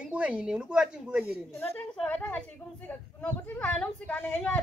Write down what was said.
Inguvenyi ne, unikuva ti nguvenyi rene? Zvinotengeswa vatanga chii kumusika nokuti mwana musikana henyu.